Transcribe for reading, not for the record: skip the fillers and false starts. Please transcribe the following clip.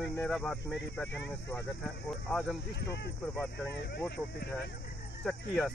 मेरा भारत मेरी पहचान में स्वागत है। और आज हम जिस टॉपिक पर बात करेंगे वो टॉपिक है चक्की।